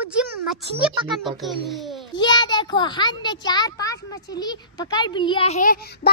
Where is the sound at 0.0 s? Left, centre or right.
Centre.